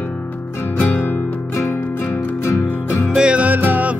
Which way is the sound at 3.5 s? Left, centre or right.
Right.